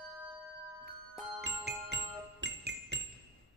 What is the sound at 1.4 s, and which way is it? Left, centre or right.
Jingle bell, right.